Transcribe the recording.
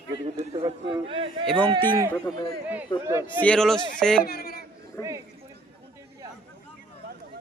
এবং team C এর হলো সেভ।